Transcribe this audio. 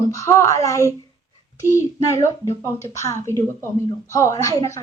พ่ออะไร ที่ในรถเดี๋ยวปองจะพาไปดูว่าปองมีหลวงพ่ออะไรนะคะ